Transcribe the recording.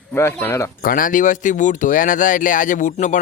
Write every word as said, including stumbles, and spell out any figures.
બસ પણ હેડો. ઘણા દિવસથી બૂટ ધોયા નતા એટલે આજે બૂટનો પણ.